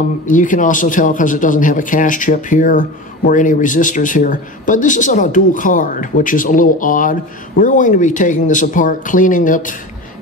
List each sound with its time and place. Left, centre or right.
0.3 s speech: left